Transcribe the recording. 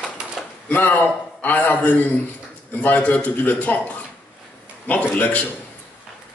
Now, I have been invited to give a talk, not a lecture.